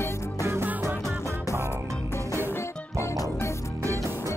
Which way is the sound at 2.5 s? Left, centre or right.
Left.